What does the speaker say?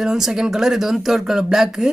இது வந்து second colour, இது வந்து third colour block.